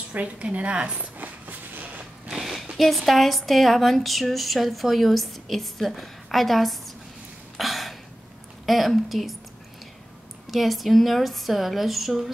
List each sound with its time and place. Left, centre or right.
0.1 s a woman's voice: right
1.1 s train: right
2.3 s a sound: centre
2.8 s speech: centre
7.5 s a sound: centre
8.6 s speech: centre
10.5 s speech: centre